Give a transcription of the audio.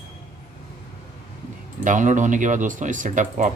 Download होने के बाद दोस्तों इस सेटअप को आप।